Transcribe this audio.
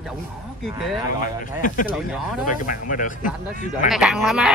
Chậu nhỏ kia kìa. Rồi anh thấy cái loại nhỏ đó. Cái mặt mới được. Là anh đó kêu để căng lắm á.